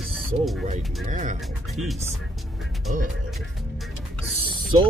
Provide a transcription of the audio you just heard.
So right now, piece of soul.